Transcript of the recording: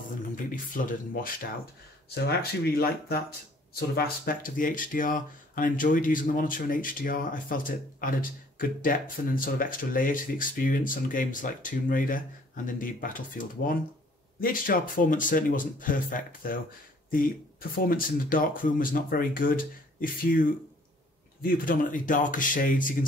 Than completely flooded and washed out. So I actually really liked that sort of aspect of the HDR. I enjoyed using the monitor in HDR. I felt it added good depth and then sort of extra layer to the experience on games like Tomb Raider and indeed Battlefield 1. The HDR performance certainly wasn't perfect though. The performance in the dark room was not very good. If you view predominantly darker shades, you can